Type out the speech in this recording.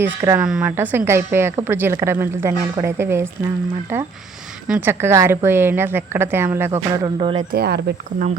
తీసుకురాను అనమాట. సో ఇంకా అయిపోయాక ఇప్పుడు జీలకర్ర, మెంతులు, ధనియాలు కూడా అయితే వేస్తున్నాను అనమాట. చక్కగా ఆరిపోయాయండి. అసలు ఎక్కడ తేమ లేకోకుండా 2 రోజులు అయితే ఆరబెట్టుకున్నాం.